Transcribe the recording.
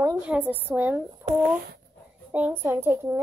Wing has a swim pool thing, so I'm taking